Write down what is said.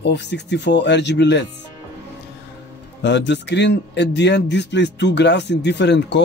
of 64 RGB LEDs. The screen at the end displays two graphs in different